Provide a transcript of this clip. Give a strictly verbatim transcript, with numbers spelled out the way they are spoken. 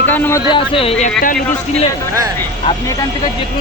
এখানের মধ্যে আছে একটা নুডলস কিনলে হ্যাঁ। আপনি এখান থেকে যে কোনো।